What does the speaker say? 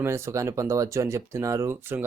సుఖాన్ని పొందవచ్చు అని చెప్తున్నారు.